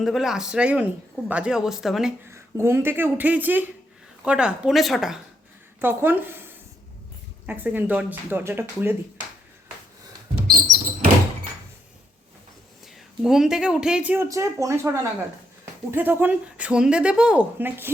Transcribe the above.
সন্ধ্যেবেলা আশ্রয়ও নি, খুব বাজে অবস্থা। মানে ঘুম থেকে উঠেইছি কটা, 5:45। তখন এক সেকেন্ড দরজাটা খুলে দিই। ঘুম থেকে উঠেইছি হচ্ছে 5:45 নাগাদ। উঠে তখন সন্ধে দেবো নাকি।